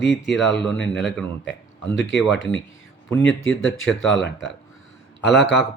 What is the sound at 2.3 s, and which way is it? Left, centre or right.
Speech, left.